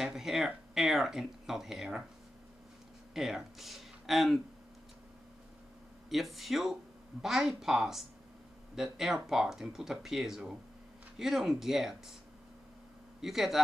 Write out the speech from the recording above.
Have air and not hair, air. And if you bypass that air part and put a piezo, you don't get, you get.